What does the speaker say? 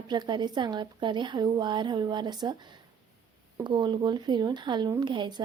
प्रकारे चांगल्या प्रकारे हळूवार हळूवार असं गोल गोल फिरून हलवून घ्यायचं.